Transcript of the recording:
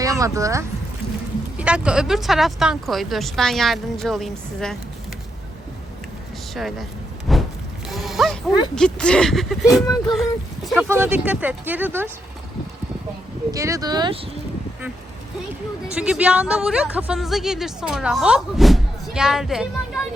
Koyamadı. Bir dakika, öbür taraftan koy. Dur, ben yardımcı olayım size. Şöyle. Ay, gitti. Teğmen kafanı çek. Kafana dikkat et. Geri dur. Geri dur. Thank you dedi. Çünkü bir anda vuruyor, kafanıza gelir sonra. Hop. Geldi. Teğmen gel.